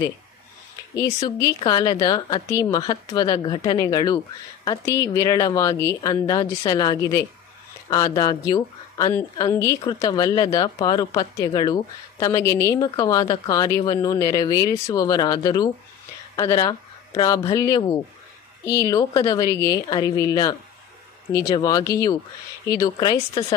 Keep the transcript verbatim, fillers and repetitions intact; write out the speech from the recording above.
ಈ ಸುಗ್ಗಿ ಕಾಲದ ಅತಿ ಮಹತ್ವದ ಘಟನೆಗಳು ಅತಿ ವಿರಳವಾಗಿ ಅಂದಾಜಿಸಲಾಗಿದೆ. ಆದಾಗ್ಯೂ ಅಂಗೀಕೃತವಲ್ಲದ ಪಾರುಪತ್ಯಗಳು ತಮಗೆ ನೇಮಕವಾದ ಕಾರ್ಯವನ್ನು ನೆರವೇರಿಸುವವರಾದರೂ ಅದರ ಪ್ರಾಬಲ್ಯವು ಈ ಲೋಕದವರಿಗೆ ಅರಿವಿಲ್ಲ. ನಿಜವಾಗಿಯೂ ಇದು ಕ್ರೈಸ್ತ.